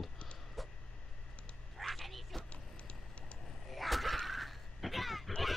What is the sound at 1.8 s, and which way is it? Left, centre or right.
Bow-wow, centre.